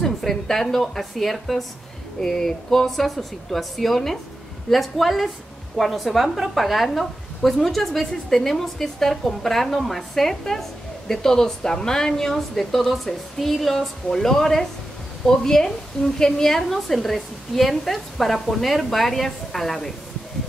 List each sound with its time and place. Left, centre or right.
0.0 s a woman's voice: centre